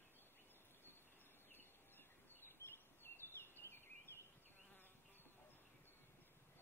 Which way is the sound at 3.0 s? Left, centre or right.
Left.